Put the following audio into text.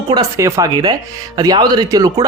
ಕೂಡ ಸೇಫ್ ಆಗಿದೆ. ಅದು ಯಾವುದೇ ರೀತಿಯಲ್ಲೂ ಕೂಡ.